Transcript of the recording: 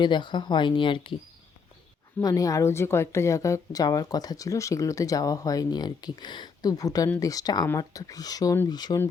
দেখা হয়নি আর কি। মানে আরও যে কয়েকটা জায়গায় যাওয়ার কথা ছিল সেগুলোতে যাওয়া হয়নি আর কি। তো ভুটান দেশটা আমার তো ভীষণ ভীষণ।